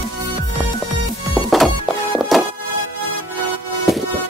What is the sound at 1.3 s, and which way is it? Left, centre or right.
Music, centre.